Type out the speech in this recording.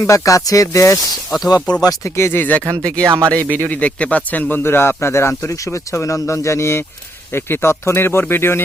বা কাছে দেশ অথবা প্রবাস থেকে যে যেখান থেকে আমার এই ভিডিওটি দেখতে পাচ্ছেন বন্ধুরা, আপনাদের আন্তরিক শুভেচ্ছা অভিনন্দন জানিয়ে একটি তথ্য নির্ভর ভিডিও নিয়ে।